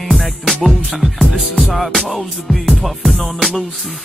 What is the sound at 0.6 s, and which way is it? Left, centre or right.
Music, centre.